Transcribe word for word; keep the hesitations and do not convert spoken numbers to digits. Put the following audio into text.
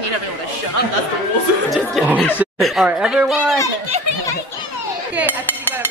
Need everyone to shut up. That's the rules. Just kidding. Oh, shit. All right, everyone. Okay, I think you got.